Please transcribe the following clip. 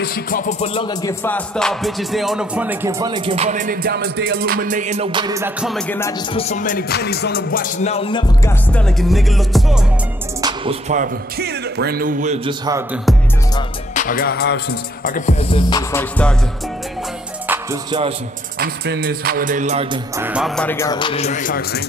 She cough up a lung again, 5-star bitches, they on the run again, run again, running in diamonds, they illuminating the way that I come again. I just put so many pennies on the watch and I don't never got a stun again, nigga, look tour. What's poppin'? Brand new whip, just hopped in. I got options, I can pass that bitch like Stockton. Just joshing, I'm spending this holiday locked in. My body got rid of them toxins.